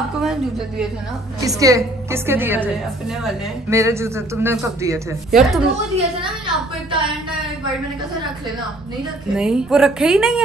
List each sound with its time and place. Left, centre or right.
0.2 s a woman's voice: centre
5.9 s speech: centre
9.3 s a woman's voice: centre